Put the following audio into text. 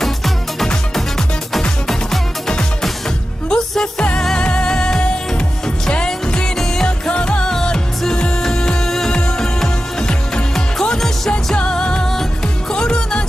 Bu sefer kendini yakalattın. Konuşacak, korunacak.